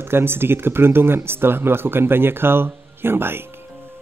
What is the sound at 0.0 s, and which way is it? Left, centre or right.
A man's voice, right.